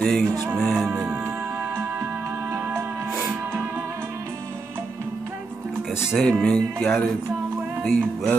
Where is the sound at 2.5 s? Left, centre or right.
Right.